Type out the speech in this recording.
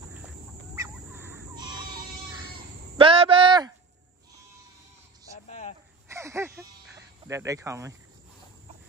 Baby! Bye bye. That they coming.